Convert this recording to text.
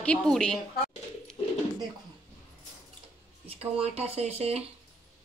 की पूड़ी। देखो इसको आटा से ऐसे।